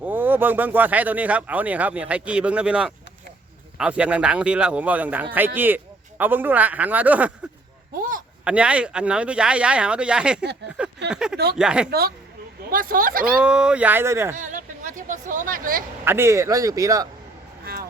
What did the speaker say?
โอ้เบิ้งเบิ้งกว่าไทยตัวนี้ครับเอาเนี่ยครับเนี่ยไทกี้เบิ้งนะพี่น้อง เอาเสียงดังๆทีละผมบอกดังๆไทกี้เอาเบิ้งดูละหันมาดู โอ้ อันยายอันไหนดูยายยายหันมาดูยาย ดก ยาย ดกบ่โซซะ โอ้ยายเลยเนี่ย เออแล้วเป็นว่าที่บ่โซมากเลย อันนี้เราอยู่ปีแล้ว อ้าว